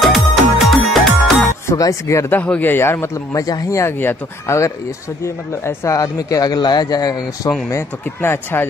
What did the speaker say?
So guys गर्दा हो गया यार, मतलब मज़ा ही आ गया। तो अगर सोचिए मतलब ऐसा आदमी के अगर लाया जाए सॉन्ग में तो कितना अच्छा।